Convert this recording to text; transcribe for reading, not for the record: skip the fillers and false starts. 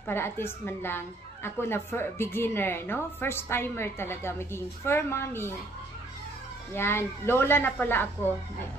Para at least man lang, ako na beginner, no? First timer talaga, maging fur mommy. Yan, lola na pala ako.